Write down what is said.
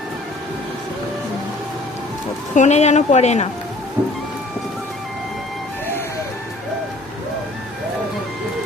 ফোনে যেন পড়ে না।